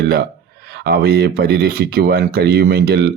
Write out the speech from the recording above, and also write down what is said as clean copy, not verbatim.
അവയെ പരിരക്ഷിക്കുവാൻ കഴിയുമെങ്കിൽ.